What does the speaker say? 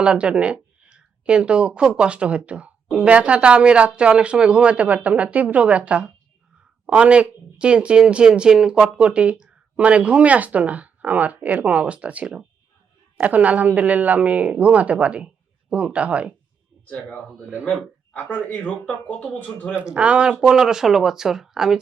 চলার জন্যে, কিন্তু খুব কষ্ট হতো। ব্যথাটা আমি রাত্রে অনেক সময় ঘুমাতে পারতাম না, তীব্র ব্যথা, অনেক চিনচিন ঝিনঝিন কটকটি, মানে ঘুমই আসতো না আমার, এরকম অবস্থা ছিল। এখন আলহামদুলিল্লাহ আমি ঘুমাতে পারি, ঘুমটা হয়। যাক আলহামদুলিল্লাহ। ম্যাম, আপনার এই রোগটা কত বছর ধরে আপনি আমার 15-16 বছর। আমি।